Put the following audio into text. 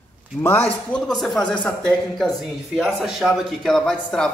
Mas quando você fazer essa técnicazinha de enfiar essa chave aqui, que ela vai destravar